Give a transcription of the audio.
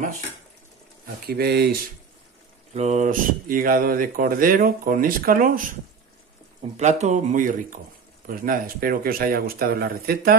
Más. Aquí veis los hígados de cordero con níscalos, un plato muy rico. Pues nada, espero que os haya gustado la receta.